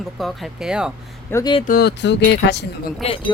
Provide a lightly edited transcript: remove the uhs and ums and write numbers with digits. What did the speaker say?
묶어 갈게요. 여기에도 두 개 가시는 분께.